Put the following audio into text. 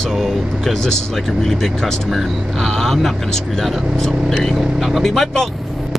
So, because this is like a really big customer, and I'm not going to screw that up. So there you go. Not going to be my fault.